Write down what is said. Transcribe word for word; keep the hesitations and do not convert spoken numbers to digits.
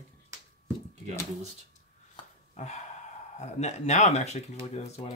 Good game, Duelist. Uh, now I'm actually conflicted as to what.